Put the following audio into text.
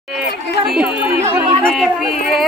कि बिन पिए।